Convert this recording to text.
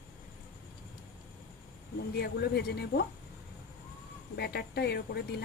বুন্দিয়াগুলো ভেজে নেব। ব্যাটারটা এর ওপরে দিলাম।